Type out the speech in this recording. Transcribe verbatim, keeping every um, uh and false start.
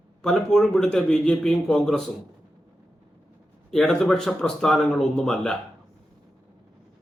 പലപ്പോഴും ഇവിടുത്തെ B J പിയും കോൺഗ്രസും ഇടതുപക്ഷ പ്രസ്ഥാനങ്ങളൊന്നുമല്ല.